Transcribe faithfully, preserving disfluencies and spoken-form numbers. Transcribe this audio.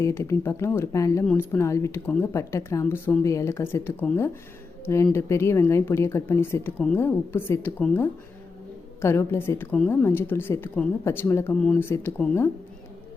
செய்யறது எப்படின்னு பார்க்கலாம். ஒரு பேனில் மூணு ஸ்பூன் ஆயில் விட்டுக்கோங்க. பட்டை, கிராம்பு, சோம்பு, ஏலக்காய் சேர்த்துக்கோங்க. ரெண்டு பெரிய வெங்காயம் பொடியாக கட் பண்ணி சேர்த்துக்கோங்க. உப்பு சேர்த்துக்கோங்க. கருவேப்பிலை சேர்த்துக்கோங்க. மஞ்சத்தூள் சேர்த்துக்கோங்க. பச்சை மிளகாய் மூணு சேர்த்துக்கோங்க.